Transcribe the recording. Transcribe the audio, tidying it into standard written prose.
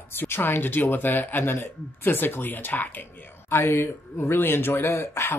Trying to deal with it and then it physically attacking you. I really enjoyed it.